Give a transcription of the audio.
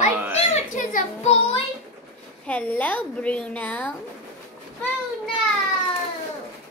I knew it was a boy. Hello, Bruno. Bruno.